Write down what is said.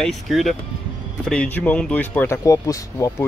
À esquerda, freio de mão, dois porta-copos, o apoio.